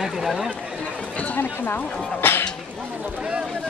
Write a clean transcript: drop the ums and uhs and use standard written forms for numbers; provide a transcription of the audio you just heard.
Is it gonna come out?